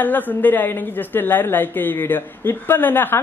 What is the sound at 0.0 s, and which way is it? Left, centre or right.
Speech, left.